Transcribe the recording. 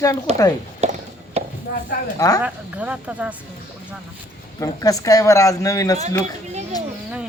Stand कुठं आहे? आ? घरातच असं कुठं जाणार? पण कस काय बरं आज नवीनच लुक? नवीन.